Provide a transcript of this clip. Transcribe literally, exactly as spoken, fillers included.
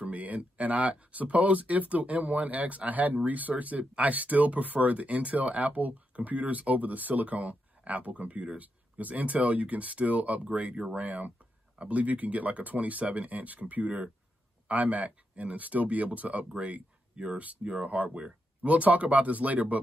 For me. And, and I suppose if the M one X, I hadn't researched it, I still prefer the Intel Apple computers over the Silicon Apple computers, because Intel, you can still upgrade your RAM. I believe you can get like a twenty-seven inch computer iMac and then still be able to upgrade your, your hardware. We'll talk about this later, but